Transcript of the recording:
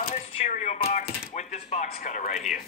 On this Cheerio box with this box cutter right here.